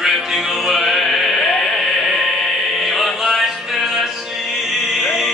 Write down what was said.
Drifting away on life's billowy sea.